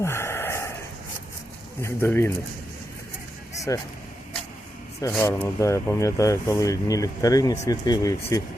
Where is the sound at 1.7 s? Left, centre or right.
Centre.